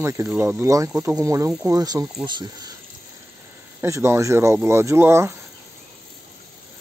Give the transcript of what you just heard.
Naquele lado lá, enquanto eu vou molhando, vou conversando com você. A gente dá uma geral do lado de lá.